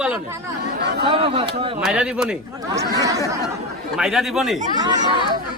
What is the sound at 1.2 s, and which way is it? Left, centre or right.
Speech, centre.